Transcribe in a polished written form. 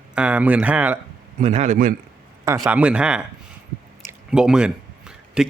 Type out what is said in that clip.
15,000 15,000หรือหมื่น35,000บวกหมื่น